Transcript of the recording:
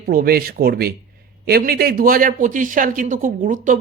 প্রবেশ করবে। এমনিতেই 2025 সাল কিন্তু খুব গুরুত্বপূর্ণ।